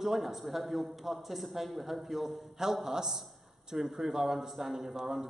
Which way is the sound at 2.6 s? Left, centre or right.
Centre.